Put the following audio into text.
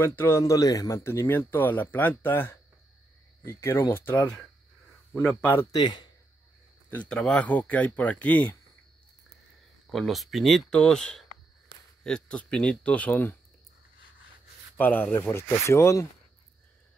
Encuentro dándole mantenimiento a la planta y quiero mostrar una parte del trabajo que hay por aquí con los pinitos. Estos pinitos son para reforestación.